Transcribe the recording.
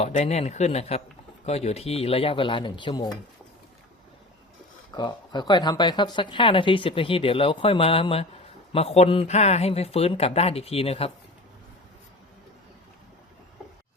ได้แน่นขึ้นนะครับ ก็อยู่ที่ระยะเวลา1 ชั่วโมง ก็ค่อยๆทำไปครับสัก5 นาที10 นาทีเดี๋ยวเราค่อยมาคนผ้าให้ฟื้นกลับด้านอีกทีนะครับ